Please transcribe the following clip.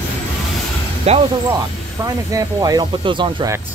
That was a rock. Prime example why you don't put those on tracks.